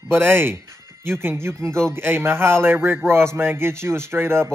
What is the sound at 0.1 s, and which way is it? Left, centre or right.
Speech, right.